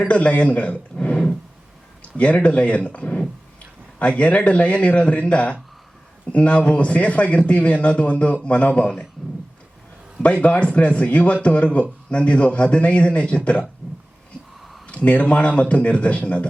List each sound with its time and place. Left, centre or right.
0.1 s a man's voice: left
10.2 s a man's voice: left
14.8 s a man's voice: left